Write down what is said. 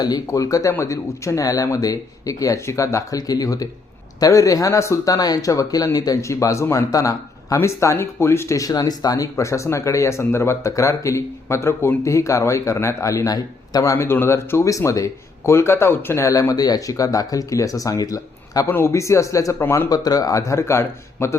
साली कोलकात्यामधील उच्च न्यायालयामध्ये एक याचिका दाखल केली होती. त्यावेळी रेहाना सुलताना यांच्या वकिलांनी त्यांची बाजू मांडताना, आम्ही स्थानिक पोलीस स्टेशन आणि स्थानिक प्रशासनाकडे या संदर्भात तक्रार केली, मात्र कोणतीही कारवाई करण्यात आली नाही. त्यामुळे आम्ही 2024मध्ये कोलकाता उच्च न्यायालयामध्ये याचिका दाखल केली असं सांगितलं. आपण ओबीसी असल्याचं प्रमाणपत्र, आधार कार्ड,